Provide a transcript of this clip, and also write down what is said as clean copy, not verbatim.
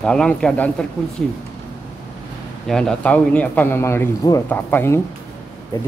Dalam keadaan terkunci. Ya, tidak tahu ini apa memang libur atau apa ini. Jadi.